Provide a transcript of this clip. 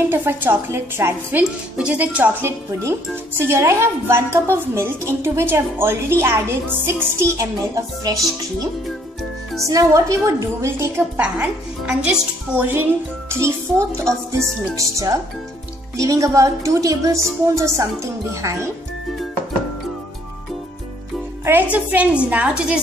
Of a chocolate trifle, which is the chocolate pudding. So here I have 1 cup of milk into which I've already added 60 ml of fresh cream. So now what we would do, we'll take a pan and just pour in 3/4 of this mixture, leaving about 2 tablespoons or something behind. Alright, so friends, now to this